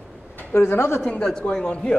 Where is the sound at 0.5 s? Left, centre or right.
Left.